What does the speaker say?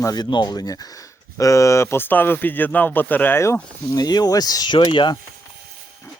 На відновленні. Поставив, під'єднав батарею, і ось що я.